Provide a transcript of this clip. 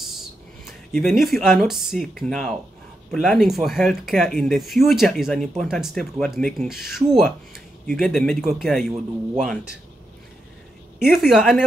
Even if you are not sick now, planning for health care in the future is an important step towards making sure you get the medical care you would want. If you are unable